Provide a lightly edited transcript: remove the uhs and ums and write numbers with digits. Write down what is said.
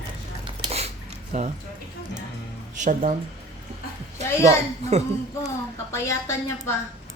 Ha? Shut down. Siya yan. Nung, oh, kapayatan niya pa.